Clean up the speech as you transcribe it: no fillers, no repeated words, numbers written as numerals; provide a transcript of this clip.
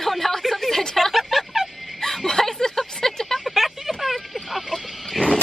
Oh, now it's upside down. Why is it upside down? I don't know.